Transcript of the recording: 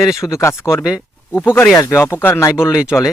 শুধু কাজ করবে, উপকারই আসবে, অপকার নাই বললেই চলে।